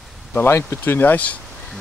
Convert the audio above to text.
The line between the eyes.